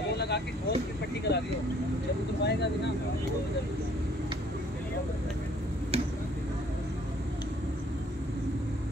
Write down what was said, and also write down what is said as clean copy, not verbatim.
वो लगा के खोल के पट्टी करा दियो, जब उतरवाएगा भी ना।